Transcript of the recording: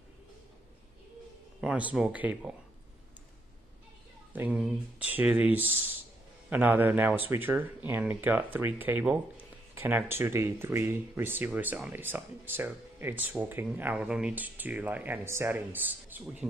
One small cable. Then to this another network switcher, and got three cable connect to the three receivers on the side. So it's working. I don't need to do like any settings. So we can